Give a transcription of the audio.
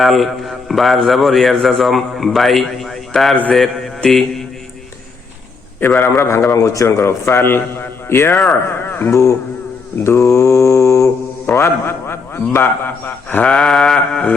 বার জবর ইয়ার জজম বাই তার জের তি। এবার আমরা ভাঙ্গা ভাঙ্গা উচ্চারণ করব। ফাল ইয়া বু দু রাব বা হা।